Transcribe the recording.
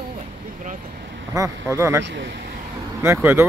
Aha, pa da, neko je dobro.